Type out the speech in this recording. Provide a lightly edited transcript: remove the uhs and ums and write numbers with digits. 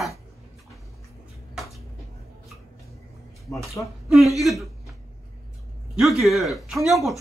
맛있어? 이게 여기에 청양고추.